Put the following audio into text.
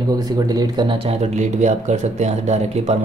इनको किसी को डिलीट करना चाहें तो डिलीट भी आप कर सकते हैं यहाँ से डायरेक्टली।